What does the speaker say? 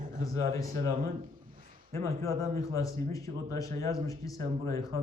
Hızır Aleyhisselam'ın. Demek ki o adam ihlaslıymış ki o taşa yazmış ki sen burayı.